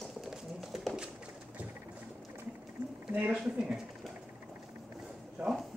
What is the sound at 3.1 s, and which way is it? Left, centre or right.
Speech, right.